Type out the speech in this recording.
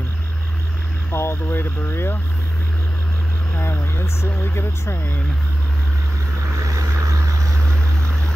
All the way to Berea, and we instantly get a train.